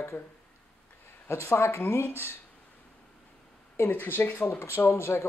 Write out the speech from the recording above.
Het vaak niet in het gezicht van de persoon zeggen.